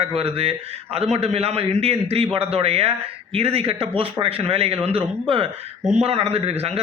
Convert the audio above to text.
வருது. அது மட்டும் இல்லாமல் இந்தியன் 3 படத்தோடைய இறுதி கட்ட போஸ்ட் ப்ரொடக்ஷன் வேலைகள் வந்து ரொம்ப மும்முரம் நடந்துட்டு இருக்கு. சங்கர்.